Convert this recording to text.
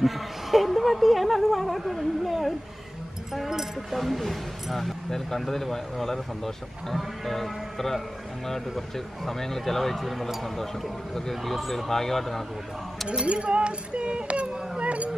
എന്ത് പാട്ട് ഞാനത് പാടാൻ തുടങ്ങുമ്പോഴേ അവൻ കാലിട്ട് തമ്പി. എന്തായാലും കണ്ടതിൽ വളരെ സന്തോഷം. ഇത്ര ഞങ്ങളായിട്ട് കുറച്ച് സമയങ്ങൾ ചെലവഴിച്ചതിലും വളരെ സന്തോഷം. ഇതൊക്കെ ജീവിതത്തിലെ ഒരു ഭാഗ്യമായിട്ട് കണക്ക് കൂട്ടുന്നു. ദൈവസ്നേഹം.